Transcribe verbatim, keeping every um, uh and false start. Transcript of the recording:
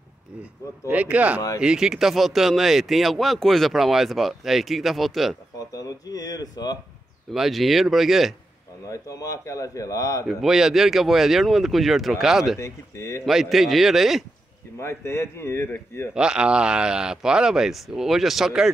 Ficou top Vem cá, demais. E o que que tá faltando aí? Tem alguma coisa pra mais? Aí, o que que tá faltando? Tá faltando dinheiro só. Mais dinheiro pra quê? Pra nós tomar aquela gelada. E boiadeiro que é boiadeiro não anda com dinheiro trocado? Ah, mas tem que ter. Mas tem dinheiro aí? O que mais tem é dinheiro aqui, ó. Ah, ah, para, mas hoje é só cartão.